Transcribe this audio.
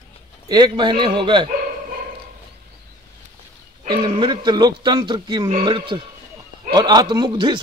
एक महीने हो गए इन मृत लोकतंत्र की मृत और आत्ममुग्धि।